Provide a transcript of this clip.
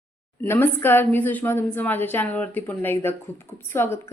नमस्कार, मी सुषमा, तुमचं माझ्या चॅनलवरती पुन्हा एकदा खूप खूप स्वागत.